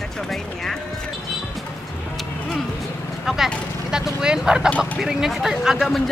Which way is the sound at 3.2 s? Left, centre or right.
Centre.